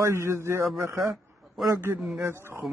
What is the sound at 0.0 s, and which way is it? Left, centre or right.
Speech, right.